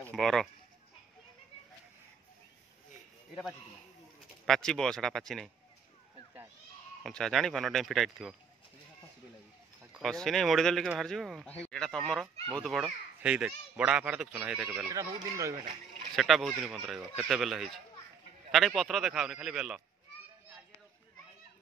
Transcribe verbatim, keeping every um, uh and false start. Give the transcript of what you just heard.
ବର। ଏଇଟା ପାଚିଛି। ପାଚିବ, ସେଟା ପାଚି ନାହିଁ। କଞ୍ଚା ଜାଣିପାରୁନ, ଡେମ୍ଫି ଟାଇଟ୍ ଥିବ। ଖସି ନାହିଁ, ମୋଡ଼ିଦେଲେ ଟିକେ ବାହାରିଯିବ। ଏଇଟା ତମର ବହୁତ ବଡ଼। ହେଇ ଦେଖ, ବଡ଼ ବାପାର ଦେଖୁଛୁ ନା? ହେଇ ଦେଖ ବେଲ। ସେଟା ବହୁତ ଦିନ ରହିବ ଏଟା। ସେଟା ବହୁତ ଦିନ ପର୍ଯ୍ୟନ୍ତ ରହିବ। କେତେ ବେଲ ହେଇଛି ତାର? ପତ୍ର ଦେଖାଉନି, ଖାଲି ବେଲ।